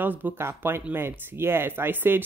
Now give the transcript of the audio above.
Just book appointment. Yes, I said.